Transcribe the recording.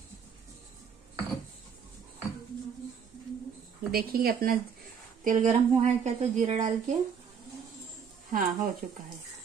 देखेंगे अपना तेल गरम हुआ है क्या, तो जीरा डाल के, हाँ हो चुका है।